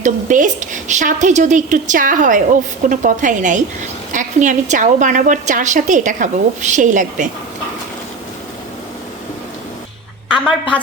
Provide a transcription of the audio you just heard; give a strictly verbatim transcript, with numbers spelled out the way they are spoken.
একদম বেস্ট। সাথে যদি একটু চা হয়, ওফ, কোনো কথাই নাই। এখনই আমি চাও বানাবো আর চার সাথে এটা খাবো, ওফ, সেই লাগবে। আমার।